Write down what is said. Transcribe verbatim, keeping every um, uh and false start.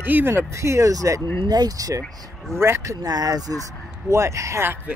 It even appears that nature recognizes what happened.